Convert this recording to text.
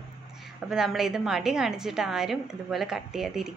അപ്പോൾ നമ്മളിത് മടി കാണിച്ചിട്ട് ആരും ഇതുപോലെ കട്ട് ചെയ്യാതിരിക്കുക.